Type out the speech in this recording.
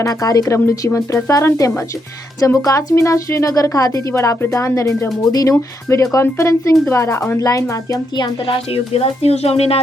કાર્યક્રમનું જીવંત પ્રસારણ તેમજ જમ્મુ કાશ્મીરના શ્રીનગર ખાતેથી વડાપ્રધાન નરેન્દ્ર મોદીનું વિડીયો કોન્ફરન્સિંગ દ્વારા ઓનલાઈન માધ્યમથી આંતરરાષ્ટ્રીય યોગ દિવસની ઉજવણીના.